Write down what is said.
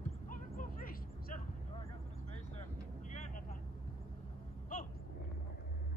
Settle. I got some space there. You got that time. Oh.